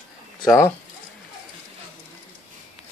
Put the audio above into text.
Co?